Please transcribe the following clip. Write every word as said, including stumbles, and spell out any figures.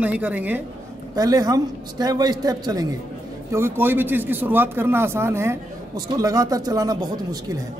नहीं करेंगे, पहले हम step by step चलेंगे, क्योंकि कोई भी चीज़ की शुरुआत करना आसान है, उसको लगातार चलाना बहुत मुश्किल है।